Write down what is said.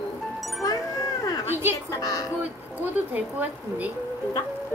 와, 이제 구워도 될 것 같은데. 진짜?